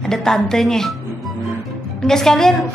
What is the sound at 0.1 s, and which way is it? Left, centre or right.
Speech, centre.